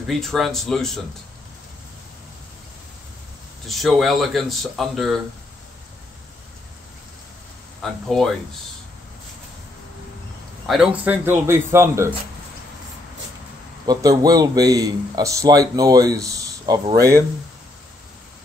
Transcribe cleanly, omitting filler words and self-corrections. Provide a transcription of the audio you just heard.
To be translucent, to show elegance under and poise. I don't think there'll be thunder, but there will be a slight noise of rain.